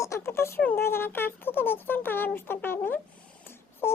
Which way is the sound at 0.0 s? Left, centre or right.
Left.